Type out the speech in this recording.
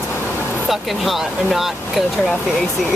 Fucking hot. I'm not gonna turn off the AC.